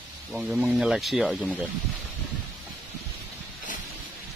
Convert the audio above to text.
Wong ki menyeleksi kok iki mungkin.